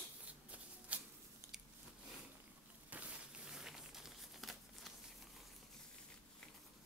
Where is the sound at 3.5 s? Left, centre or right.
Centre.